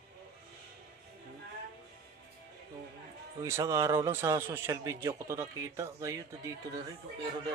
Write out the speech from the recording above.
Oo. Yung isang araw lang sa social media ko to nakita. Ngayon, nandito na rin. Meron na.